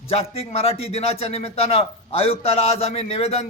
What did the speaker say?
जागतिक मराठी दिनाच्या निमित्तानं आयुक्ताला आज आम्ही निवेदन.